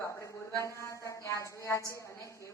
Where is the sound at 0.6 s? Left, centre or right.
Left.